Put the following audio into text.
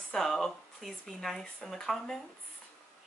So please be nice in the comments.